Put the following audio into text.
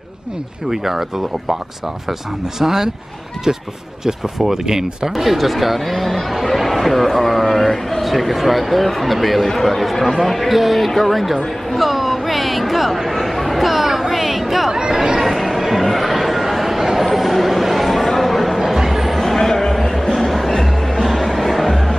And here we are at the little box office on the side, just before the game starts. Okay, just got in. Here are tickets right there from the Bailey's Buddies promo. Yay, go Ringo! Go Ringo! Go Ringo!